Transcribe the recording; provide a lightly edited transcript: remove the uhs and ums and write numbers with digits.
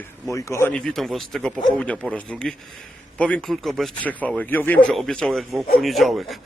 Moi kochani, witōm wŏs tego popołudnia po rŏz drugi. Powiym krōtko, bez przechwałek. Jŏ wiym, że ôbiecałech wōm w poniedziałek.